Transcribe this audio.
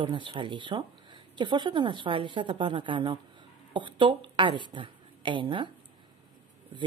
Τον ασφαλίσω και εφόσον τον ασφάλισα θα πάω να κάνω 8 άριθτα. 1,